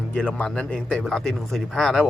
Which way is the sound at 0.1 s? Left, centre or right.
Left.